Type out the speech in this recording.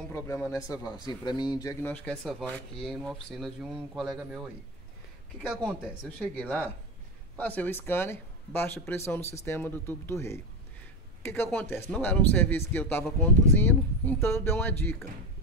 Um problema nessa van, assim, para mim diagnosticar essa van aqui em uma oficina de um colega meu aí. O que que acontece? Eu cheguei lá, passei o scanner, baixa pressão no sistema do tubo do rei. O que que acontece? Não era um serviço que eu estava conduzindo, então eu dei uma dica.